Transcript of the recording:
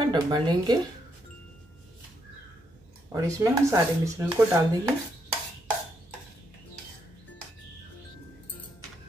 डब्बा लेंगे और इसमें हम सारे मिश्रण को डाल देंगे।